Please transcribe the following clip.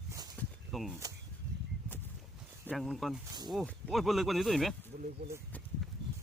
ต้อง ย่างมันก่อนโอ้โอ้ยบ่ลึกกว่านี้ตัวนี้ไหม บ่ลึกบ่ลึก